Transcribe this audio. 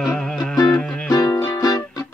(no speech)